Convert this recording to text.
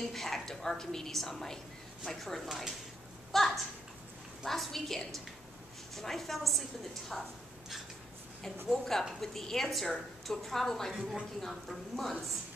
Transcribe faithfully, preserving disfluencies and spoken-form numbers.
Impact of Archimedes on my, my current life. But last weekend, when I fell asleep in the tub and woke up with the answer to a problem I've been working on for months,